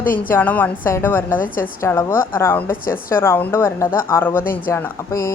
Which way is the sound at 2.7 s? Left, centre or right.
Left.